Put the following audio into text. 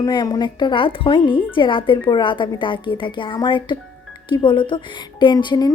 এমন একটা রাত হয়নি যে রাতের পর রাত আমি তাকিয়ে থাকি। আমার একটা কি বলতো টেনশনে।